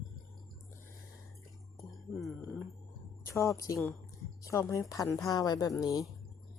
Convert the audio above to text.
ชอบจริง ชอบให้พันผ้าไว้แบบนี้